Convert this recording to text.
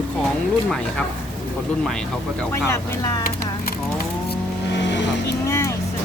ของรุ่นใหม่ครับ คนรุ่นใหม่เขาก็จะเอา ประหยัด ข้าว เวลาค่ะ อ๋อครับ กินง่ายสะ